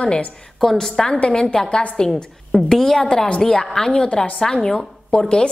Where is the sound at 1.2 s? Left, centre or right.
Left.